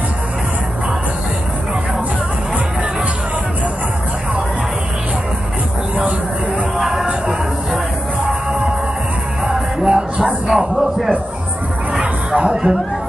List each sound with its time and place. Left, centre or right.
6.8 s music: centre
9.4 s music: right
10.4 s a sound: centre
12.0 s music: right